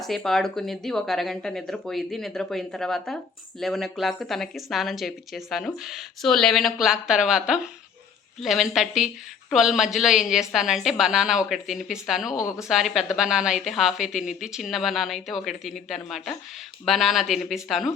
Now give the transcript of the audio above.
కాసేపు ఆడుకునిద్ది, ఒక అరగంట నిద్రపోయిద్ది. నిద్రపోయిన తర్వాత 11 o'clock తనకి స్నానం చేపించేస్తాను. సో 11 o'clock తర్వాత 11:30 12 మధ్యలో ఏం చేస్తానంటే బనానా ఒకటి తినిపిస్తాను. ఒక్కొక్కసారి పెద్ద బనానా అయితే హాఫే తినిద్ది, చిన్న బనానా అయితే ఒకటి తినిద్ది అనమాట. బనానా తినిపిస్తాను.